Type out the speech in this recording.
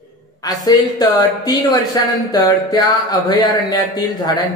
असेल तर 3 वर्षानंतर त्या अभयारण्यातील झाडांची.